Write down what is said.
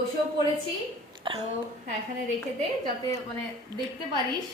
বসেও পড়েছি, তো হ্যাঁ এখানে রেখে দে যাতে মানে দেখতে পারিস।